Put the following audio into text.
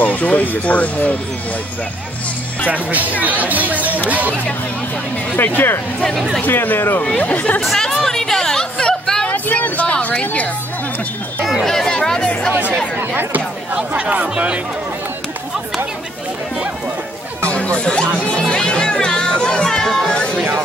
Joy's forehead is like that. Hey, Karen, hand that over. That's what he does. The bouncing ball right here. His brother's Come on, buddy.